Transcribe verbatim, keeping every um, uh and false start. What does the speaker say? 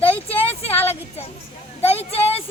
దయచేసి ఆలకించండి, దయచేసి.